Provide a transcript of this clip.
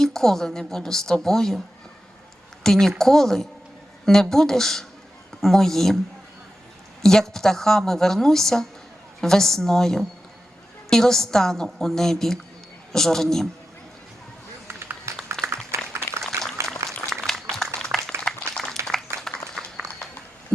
Ніколи не буду з тобою, ти ніколи не будеш моїм. Як птахами вернуся весною і розтану у небі жорнім.